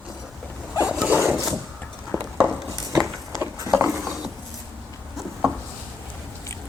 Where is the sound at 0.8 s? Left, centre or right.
Centre.